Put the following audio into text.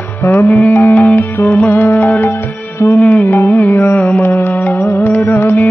আমি তোমার তুমি আমার, আমি।